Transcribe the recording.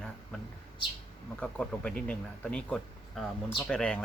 นะมันก็กดลงไปนิดนึงนะตอนนี้กดหมุนเข้าไปแรง